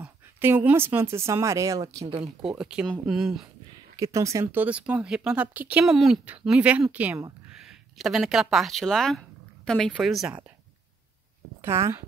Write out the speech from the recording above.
Tem algumas plantas amarelas aqui dando cor, aqui no, que estão sendo todas replantadas, porque queima muito. No inverno queima. Tá vendo aquela parte lá? Também foi usada, tá?